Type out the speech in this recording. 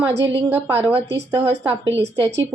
माझे लिंग पार्वतीस तह स्थापिलीस. त्याची.